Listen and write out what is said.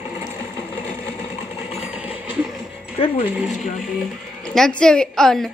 Dreadwood is grumpy. That's very.